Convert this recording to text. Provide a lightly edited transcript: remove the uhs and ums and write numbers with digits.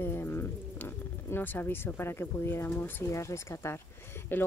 Nos avisó para que pudiéramos ir a rescatar. El